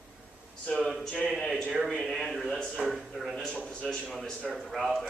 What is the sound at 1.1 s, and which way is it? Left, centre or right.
A man's voice, centre.